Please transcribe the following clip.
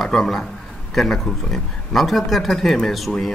အတွက်မလား။ ကတ်နှစ်ခုဆိုရင် နောက်ထပ်ကတ်ထပ်ထည့်မယ်ဆိုရင်။